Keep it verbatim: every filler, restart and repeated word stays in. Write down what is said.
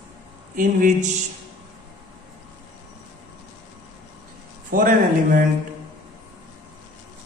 In which foreign element.